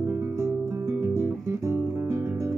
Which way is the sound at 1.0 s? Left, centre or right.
Right.